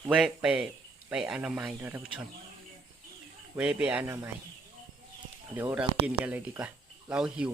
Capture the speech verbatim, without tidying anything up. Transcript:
เวะไปไปอนามัยนะท่านผู้ชม เวะไปอนามัย เดี๋ยวเรากินกันเลยดีกว่า เราหิว